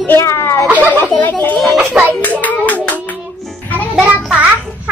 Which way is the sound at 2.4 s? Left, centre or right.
Left.